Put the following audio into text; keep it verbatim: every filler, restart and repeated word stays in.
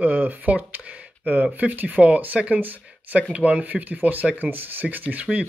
uh, four, uh, fifty-four seconds. Second one, fifty-four seconds, sixty-three.